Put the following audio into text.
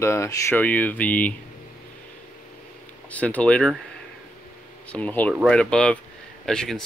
To show you the scintillator. So I'm going to hold it right above. As you can